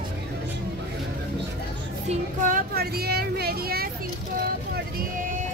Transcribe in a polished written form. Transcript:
5 por 10, media, 5 por 10.